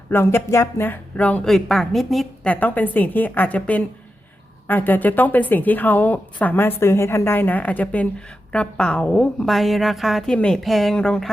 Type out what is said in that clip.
ลองยับยับนะลองเอ่ยปากนิดๆแต่ต้องเป็นสิ่งที่อาจจะต้องเป็นสิ่งที่เขาสามารถซื้อให้ท่านได้นะ อาจจะเป็นกระเป๋าใบราคาที่ไม่แพงรองเท้า